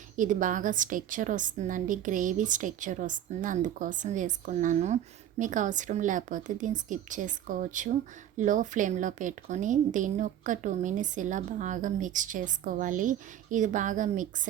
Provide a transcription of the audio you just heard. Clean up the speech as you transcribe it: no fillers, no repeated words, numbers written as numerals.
ఇది బాగా స్ట్రక్చర్ వస్తుందండి, గ్రేవీ స్ట్రక్చర్ వస్తుంది, అందుకోసం వేసుకున్నాను. మీకు అవసరం లేకపోతే దీన్ని స్కిప్ చేసుకోవచ్చు. లో ఫ్లేమ్లో పెట్టుకొని దీన్ని ఒక్క 2 మినిట్స్ ఇలా బాగా మిక్స్ చేసుకోవాలి. ఇది బాగా మిక్స్.